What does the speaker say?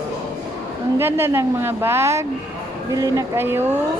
Ang ganda ng mga bag. Bili na kayo.